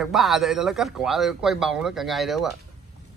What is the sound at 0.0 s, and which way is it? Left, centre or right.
Speech, centre.